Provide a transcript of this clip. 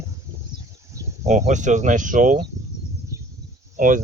О, ось я знайшов. Ось.